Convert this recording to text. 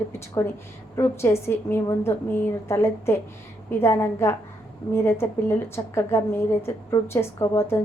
నిరూపించుకొని prove చేసి మీ ముందు మీరు తలెత్తే విధానంగా మీరైతే పిల్లలు చక్కగా మీరైతే ప్రూవ్ చేసుకోబోతారు.